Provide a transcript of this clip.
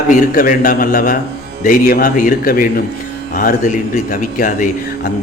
இருக்க வேண்டாம் அல்லவா? தைரியமாக இருக்க வேண்டும். ஆறுதலின்றி தவிக்காதே. அந்த